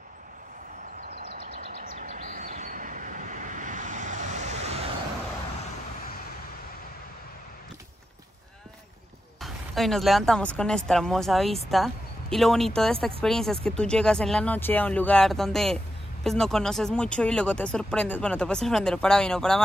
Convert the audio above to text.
Hoy nos levantamos con esta hermosa vista y lo bonito de esta experiencia es que tú llegas en la noche a un lugar donde pues no conoces mucho y luego te sorprendes, bueno, te puedes sorprender para bien o para mal.